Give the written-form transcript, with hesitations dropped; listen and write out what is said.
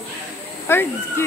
Ay,